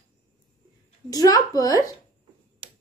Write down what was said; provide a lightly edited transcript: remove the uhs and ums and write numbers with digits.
Dropper.